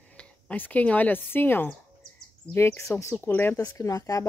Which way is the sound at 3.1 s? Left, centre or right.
Left.